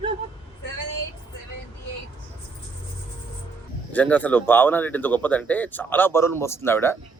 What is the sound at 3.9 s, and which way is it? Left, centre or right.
Speech, centre.